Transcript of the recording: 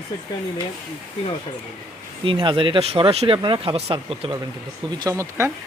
সেটটা নিলে 3000 টাকা পড়বে। 3000। এটা সরাসরি আপনারা খাবার সার্ভ করতে পারবেন কিন্তু, খুবই চমৎকার।